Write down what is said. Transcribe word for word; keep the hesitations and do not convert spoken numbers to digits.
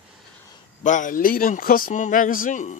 By Leading Customer Magazine.